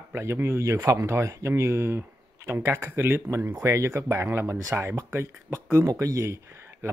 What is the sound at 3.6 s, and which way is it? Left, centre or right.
Speech, right.